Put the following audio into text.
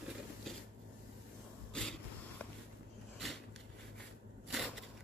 (no speech)